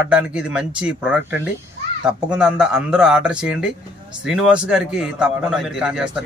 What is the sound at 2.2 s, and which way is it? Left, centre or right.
Speech, centre.